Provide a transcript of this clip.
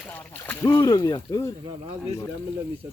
দূর মিয়া। মাছ বেশি।